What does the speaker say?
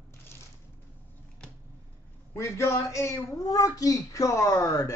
We've got a rookie card.